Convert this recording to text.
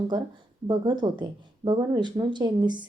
बघत होते. भगवान विष्णूंचे.